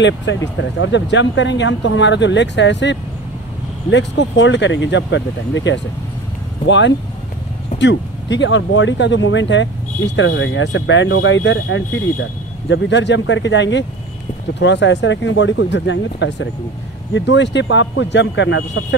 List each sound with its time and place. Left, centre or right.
0.0 s speech: left